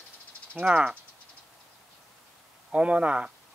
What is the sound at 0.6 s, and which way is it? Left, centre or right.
Speech, right.